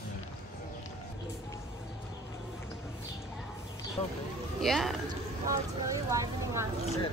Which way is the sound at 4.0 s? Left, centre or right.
Centre.